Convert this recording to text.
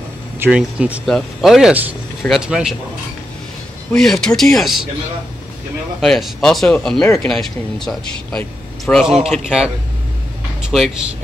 Drinks and stuff. Oh yes, I forgot to mention. We have tortillas. Oh yes, also American ice cream and such, like frozen Kit Kat, Twix.